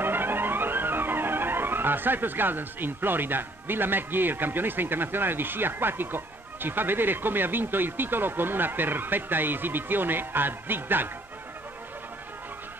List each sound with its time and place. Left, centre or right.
0.0 s music: right